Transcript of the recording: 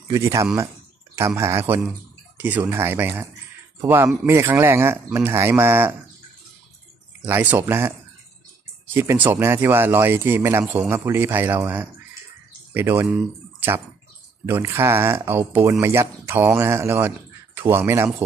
ยุติธรรมฮะตามหาคนที่สูญหายไปฮะเพราะว่าไม่ใช่ครั้งแรกฮะมันหายมา หลายศพแล้วฮะ คิดเป็นศพนะฮะที่ว่าลอยที่แม่น้ำโขงครับผู้ลี้ภัยเราฮะ ไปโดนจับ โดนฆ่าฮะเอาปูนมายัดท้องนะฮะแล้วก็ถ่วงแม่น้ำโขง